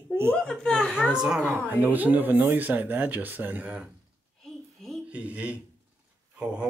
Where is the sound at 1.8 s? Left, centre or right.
Right.